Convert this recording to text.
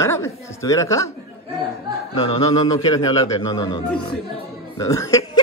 Árabe, si estuviera acá. No, no, no, no, no quieres ni hablar de él. No, no, no, no. No. No.